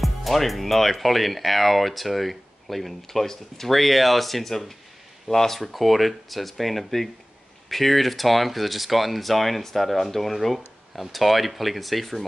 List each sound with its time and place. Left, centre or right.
0.0 s speech: centre